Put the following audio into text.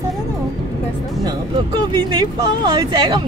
Não. Não conhece não? Não, nunca ouvi nem falar. Eu disse, é,